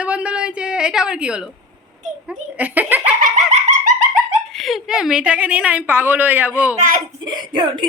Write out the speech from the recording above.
বন্ধ হয়েছে। এটা আবার কি হলো? মেয়েটাকে নিয়ে না আমি পাগল হয়ে যাবো।